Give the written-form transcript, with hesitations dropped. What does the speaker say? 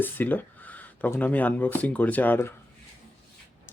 এসেছিলো, তখন আমি আনবক্সিং করেছি। আর।